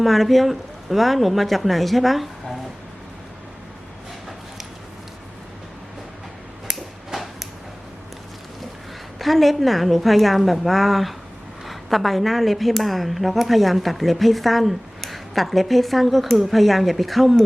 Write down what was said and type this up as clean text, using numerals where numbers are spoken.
มาแล้วพี่ต้องว่าหนูมาจากไหนใช่ปะ ครับ ถ้าเล็บหนาหนูพยายามแบบว่า ตะไบหน้าเล็บให้บาง แล้วก็พยายามตัดเล็บให้สั้น ตัดเล็บให้สั้นก็คือพยายามอย่าไปเข้ามุม